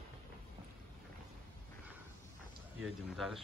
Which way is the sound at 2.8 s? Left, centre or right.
Centre.